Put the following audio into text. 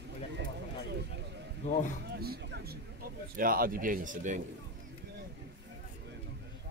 No. Ja, Adi, biegnij sobie, biegnij.